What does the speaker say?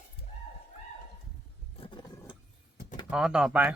ขอต่อไป